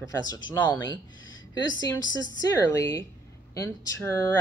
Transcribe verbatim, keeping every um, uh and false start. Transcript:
Professor Trelawney, who seemed sincerely interested.